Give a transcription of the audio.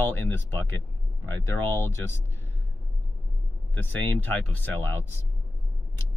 All in this bucket, right? They're all just the same type of sellouts.